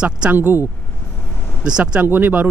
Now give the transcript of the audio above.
Desak Canggu. Desak Canggu ini baru.